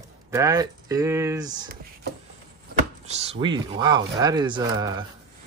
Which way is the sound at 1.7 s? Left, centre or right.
Right.